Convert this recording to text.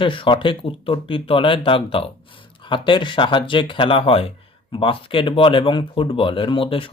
সঠিক উত্তরটির তলায় দাগ দাও। হাতের সাহায্যে খেলা হয় বাস্কেটবল এবং ফুটবল, এর মধ্যে।